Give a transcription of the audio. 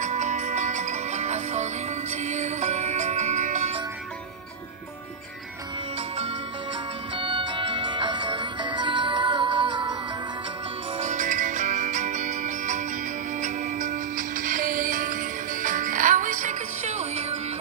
I fall into you. I fall into you. Hey, I wish I could show you.